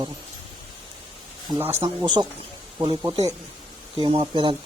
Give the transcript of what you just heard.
Ang lakas ng usok, kulay puti. Ito yung mga pinag.